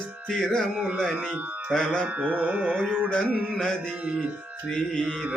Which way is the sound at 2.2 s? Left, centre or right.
Right.